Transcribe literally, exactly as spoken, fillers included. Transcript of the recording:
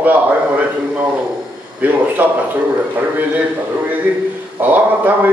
Da, ajmo reći, uzme ono, bilo šta, pa struže prvi zid, pa drugi zid, pa vama tamo.